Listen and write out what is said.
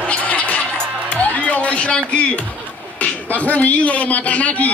Y yo voy tranqui. Bajo mi ídolo Makanaki.